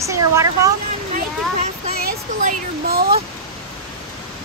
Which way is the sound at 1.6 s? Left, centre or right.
Right.